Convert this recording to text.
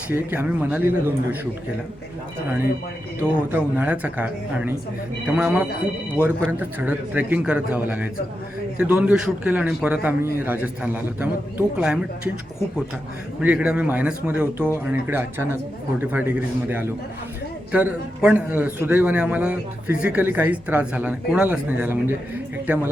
अशी आहे की आम्ही मनालीला 2 दिवस शूट केला आणि तो होता उन्हाळ्याचा काळ आणि त्यामुळे आम्हाला खूप वरपर्यंत चढत ट्रेकिंग करत जावं लागायचं. ते 2 दिवस शूट केलं आणि परत आम्ही राजस्थानला आलो. त्यामुळे तो क्लायमेट चेंज खूप होता. म्हणजे इकडे आम्ही मायनसमध्ये होतो आणि इकडे अचानक 45 डिग्रीजमध्ये आलो. तर पण सुदैवाने आम्हाला फिजिकली काहीच त्रास झाला नाही, कोणालाच नाही झाला. म्हणजे एकट्या मला.